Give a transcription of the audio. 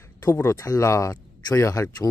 톱으로 잘라줘야 할.